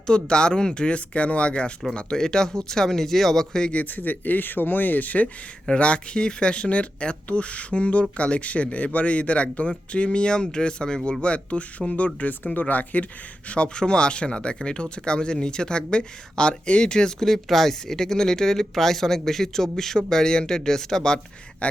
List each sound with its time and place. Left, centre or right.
0.1 s speech: left
3.9 s speech: left
5.8 s speech: left
13.5 s speech: left
17.2 s speech: centre
21.6 s speech: left